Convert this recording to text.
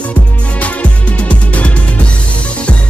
(no speech)